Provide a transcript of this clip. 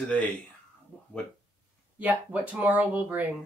Today, what? Yeah, what tomorrow will bring.